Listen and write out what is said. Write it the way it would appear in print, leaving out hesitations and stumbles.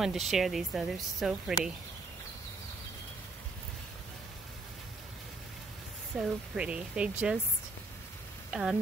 Wanted to share these though, they're so pretty. So pretty. They just